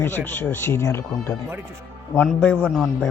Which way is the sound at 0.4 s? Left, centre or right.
Left.